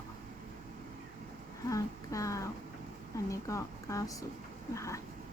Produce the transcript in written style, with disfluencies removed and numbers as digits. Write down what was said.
59 อันนี้ก็ 90 นะคะ